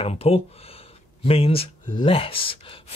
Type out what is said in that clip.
Example, means less.